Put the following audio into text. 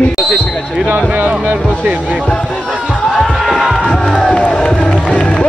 I nonni nervosismi.